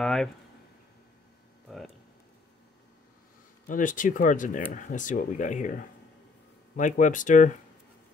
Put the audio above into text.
But oh, there's two cards in there. Let's see what we got here. Mike Webster.